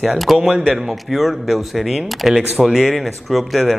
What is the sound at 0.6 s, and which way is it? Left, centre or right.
A man's voice, centre.